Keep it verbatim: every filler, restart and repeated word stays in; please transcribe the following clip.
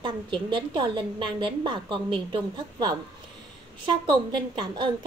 Tâm chuyển đến cho Linh mang đến bà con miền Trung thất vọng. Sau cùng Linh cảm ơn.